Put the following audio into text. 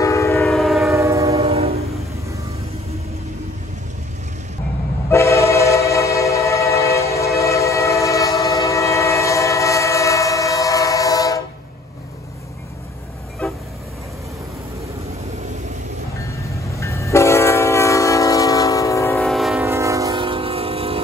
(no speech)